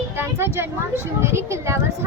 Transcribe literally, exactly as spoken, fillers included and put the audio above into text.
त्यांचा जन्म शिवनेरी किल्ल्यावर झाला.